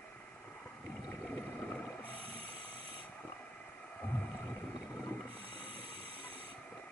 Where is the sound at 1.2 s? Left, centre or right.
Left.